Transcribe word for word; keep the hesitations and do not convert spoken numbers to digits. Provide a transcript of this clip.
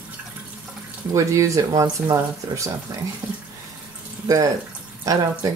would use it once a month or something. But I don't think